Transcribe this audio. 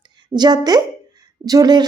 যাতে ঝোলের।